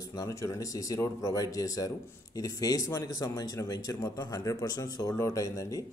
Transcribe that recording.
చూడండి, CC road provide చేశారు. ఇది ఫేజ్ 1కి సంబంధించిన వెంచర్ మొత్తం 100% సోల్డ్ అవుట్ అయిందండి.